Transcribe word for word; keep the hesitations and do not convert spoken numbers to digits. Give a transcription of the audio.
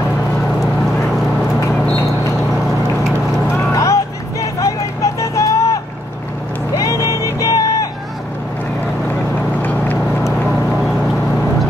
あ、落ち着け、最後一発だぞ。丁寧にいけ。